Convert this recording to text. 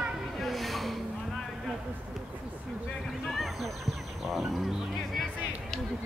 Voilà.